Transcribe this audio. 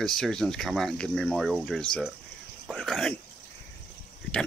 Susan's come out and given me my orders that, go in, you don't.